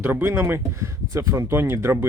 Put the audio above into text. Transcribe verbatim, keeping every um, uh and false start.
Драбинами. Це фронтонні драбини.